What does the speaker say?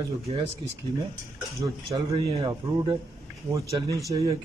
जो गैस की स्कीमें जो चल रही हैं, अप्रूव्ड है, वो चलनी चाहिए।